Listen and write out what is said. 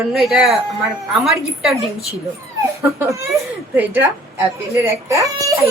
জন্য এটা আমার আমার গিফটটা ডিউ ছিল। তো এটা অ্যাপেলের একটা।